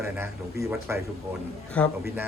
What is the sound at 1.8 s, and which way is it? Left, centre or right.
Speech, centre.